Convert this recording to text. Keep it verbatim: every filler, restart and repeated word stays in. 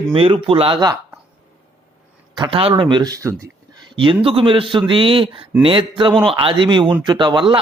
మెరుపులాగా తటాలున మెరుస్తుంది. ఎందుకు మెరుస్తుంది? నేత్రమును అదిమి ఉంచుట వల్ల.